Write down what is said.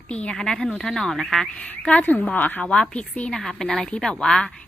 ดีนะคะน่าทะนุถนอมนะคะ ก็ถึงบอกค่ะว่าพิกซี่นะคะ เป็นอะไรที่แบบว่า